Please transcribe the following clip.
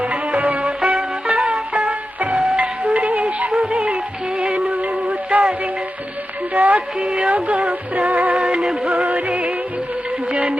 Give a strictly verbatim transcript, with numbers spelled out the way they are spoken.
সুরে সুরে কেন তারে ডাকিও গো প্রাণ ভরে। জানি।